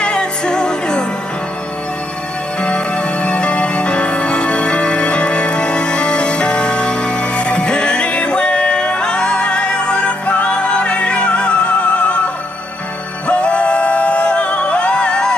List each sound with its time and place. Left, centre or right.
0.0 s music: centre
2.6 s music: left
13.3 s music: left